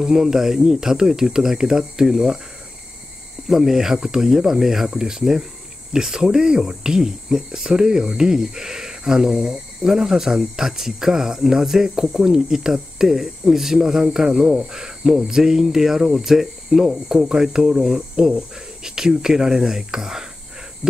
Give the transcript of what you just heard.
問題に例えて言っただけだというのは、明白といえば明白ですね。で、それより、ガナハさんたちがなぜここに至って水島さんからのもう全員でやろうぜの公開討論を引き受けられないか。